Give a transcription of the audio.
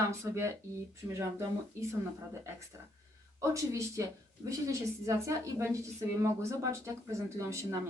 Sobie i przymierzałam w domu i są naprawdę ekstra. Oczywiście wyświetli się stylizacja i będziecie sobie mogły zobaczyć, jak prezentują się na mnie.